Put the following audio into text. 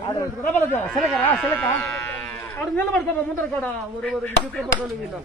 ఆడు నిలబడుకో ముందర కూడా. ఒక విచిత్రం పడ్డోళ్ళు వీళ్ళు.